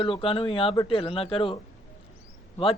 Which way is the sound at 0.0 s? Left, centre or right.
Left.